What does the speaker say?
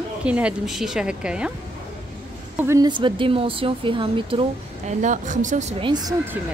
كاينه هاد المشيشه هكايا. وبالنسبة لل dimensions فيها مترو على 75 سنتيمتر.